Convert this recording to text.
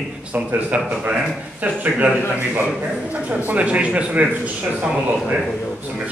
Stąd też startowałem, też przegrali z nami walkę. Także polecieliśmy sobie w trzy samoloty, w sumie.